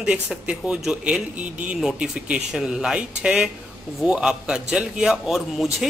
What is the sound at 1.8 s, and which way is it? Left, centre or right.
A man's voice, centre.